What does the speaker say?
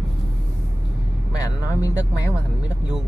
Mấy ảnh nói miếng đất méo mà thành miếng đất vuông.